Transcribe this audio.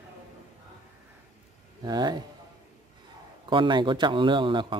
Đấy. Con này có trọng lượng là khoảng